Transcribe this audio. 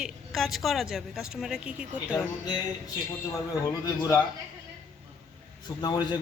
কাজ করা যাবে? কাস্টমাররা কি কি করতে এটার পারবে? মধ্যে সে করতে পারবে হলুদের গুঁড়া, শুকনা মরিচের।